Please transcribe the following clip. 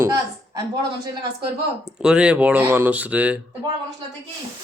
কাজ আমি বড় মানুষ এগুলো কাজ করবো? ওরে বড় মানুষ রে। তো বড় মানুষ লাতে কি?